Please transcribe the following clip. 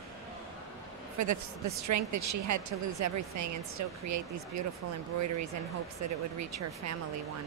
For the strength that she had to lose everything and still create these beautiful embroideries in hopes that it would reach her family one